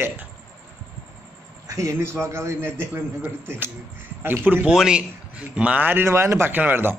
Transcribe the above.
ఎన్ని శ్లోకాలు ఎన్ని అధ్యాయాలు కూడా తెలియదు. ఇప్పుడు పోని మారిన వాడిని పక్కన పెడదాం.